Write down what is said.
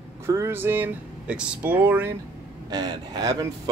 Cruising, exploring, and having fun.